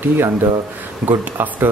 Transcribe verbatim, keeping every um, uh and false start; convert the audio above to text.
Under good after.